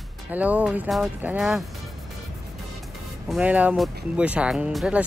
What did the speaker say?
Hello, chào cả nhà. Hôm nay là một buổi sáng rất là